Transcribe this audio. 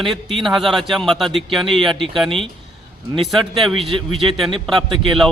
3000च्या मताधिक्याने या ठिकाणी निसटत्या विजय त्यांनी प्राप्त केला.